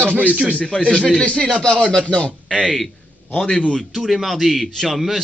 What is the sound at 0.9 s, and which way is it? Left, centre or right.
Speech, left.